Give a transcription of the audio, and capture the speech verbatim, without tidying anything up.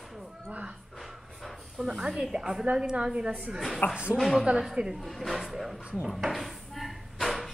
そう、わあ、この揚げって油揚げの揚げらしいです。あ、そうなんだ。日本語から来てるって言ってましたよ。そうなんだ。